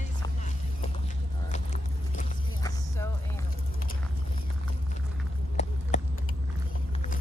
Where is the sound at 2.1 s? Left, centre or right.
Centre.